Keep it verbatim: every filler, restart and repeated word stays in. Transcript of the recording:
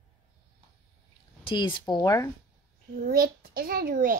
T is for? Red. Is a red.